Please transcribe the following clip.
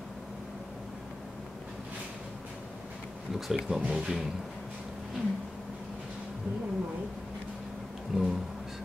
Looks like it's not moving. No.